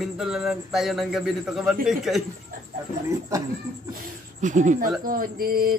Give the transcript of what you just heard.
Mintol na lang tayo ng gabi dito, kabanding, kay Napilitan. Ay, nako, hindi.